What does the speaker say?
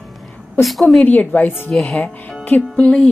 उसको मेरी एडवाइस ये है कि प्लीज।